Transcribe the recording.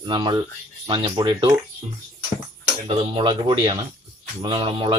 നമ്മൾ മഞ്ഞൾപ്പൊടി ഇട്ടു. വേണ്ടത് മുളക് പൊടിയാണ്. അപ്പോൾ നമ്മുടെ മുളക്.